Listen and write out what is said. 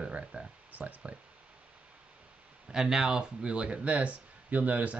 It right there, slice plate. And now if we look at this, you'll notice it